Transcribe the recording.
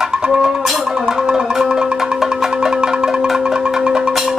(no speech)